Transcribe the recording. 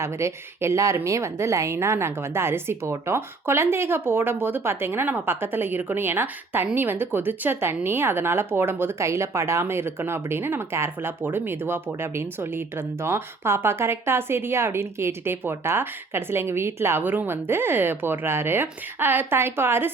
அவர் எல்லாருமே வந்து லைனாக நாங்கள் வந்து அரிசி போட்டோம். குழந்தைக போடும்போது பார்த்திங்கன்னா நம்ம பக்கத்தில் இருக்கணும். ஏன்னா தண்ணி வந்து கொதிச்ச தண்ணி, அதனால் போடும்போது கையில் படாமல் இருக்கணும் அப்படின்னு நம்ம கேர்ஃபுல்லாக போடு, மெதுவாக போடு அப்படின்னு சொல்லிகிட்டு இருந்தோம். பாப்பா கரெக்டாக சரியா அப்படின்னு கேட்டுகிட்டே போட்டால். கடைசியில் எங்கள் வீட்டில் அவரும் வந்து போடுறாரு. இப்போ அரிசி.